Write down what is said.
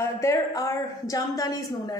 There are Jamdanis known